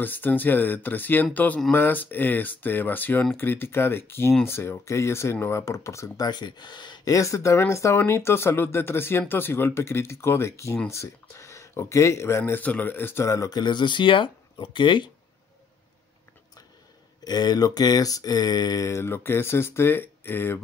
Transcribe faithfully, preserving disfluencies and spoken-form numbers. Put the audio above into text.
Resistencia de trescientos más este, evasión crítica de quince, ok, ese no va por porcentaje. Este también está bonito, salud de trescientos y golpe crítico de quince. Ok, vean, esto, esto era lo que les decía, ok. Eh, lo que es, eh, lo que es este, eh,